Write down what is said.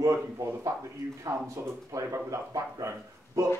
Working for, the fact that you can sort of play about with that background. But